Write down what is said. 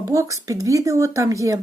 Бокс під відео, там є.